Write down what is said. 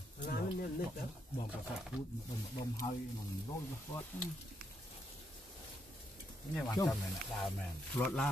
ឡានមាននេះតើ បងក៏គាត់ពូជម្ដុំម្ដុំហើយនឹងលយរបស់គាត់នេះបានតែមែនដើមមែន រត់ឡាន។